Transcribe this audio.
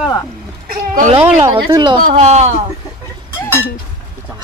Lô lò thứ lò.